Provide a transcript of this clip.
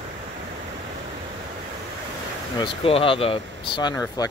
It was cool how the sun reflected.